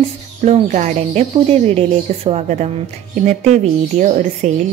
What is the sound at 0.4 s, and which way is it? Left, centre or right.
Speech, right.